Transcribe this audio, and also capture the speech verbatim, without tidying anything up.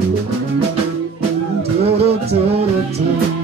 Do, do, do, do.